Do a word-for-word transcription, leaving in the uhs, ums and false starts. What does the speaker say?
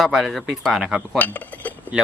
ต่อไปเราจะปิดฝานะครับทุกคน